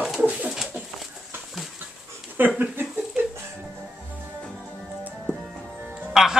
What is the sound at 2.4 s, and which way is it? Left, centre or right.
Speech, right.